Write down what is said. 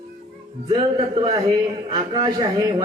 जल तत्व आहे, आकाश आहे.